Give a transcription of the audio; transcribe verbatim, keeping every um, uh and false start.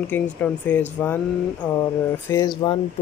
Kings town phase one और phase one.